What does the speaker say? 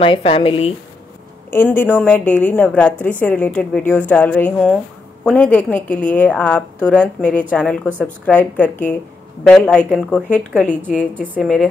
My family. इन दिनों मैं daily Navratri से रिलेटेड वीडियोस डाल रही हूँ। उन्हें देखने के लिए आप तुरंत मेरे चैनल को सब्सक्राइब करके बेल आइकन को हिट कर लीजिए, जिससे मेरे